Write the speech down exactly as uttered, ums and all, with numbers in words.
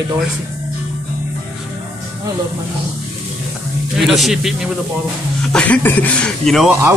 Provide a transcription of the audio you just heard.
Dorsey. I love my mama. You know, she beat me with a bottle. You know what? I